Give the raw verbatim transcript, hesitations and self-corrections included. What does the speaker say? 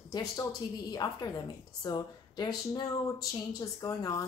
They're still T B E after they mate. So there's no changes going on.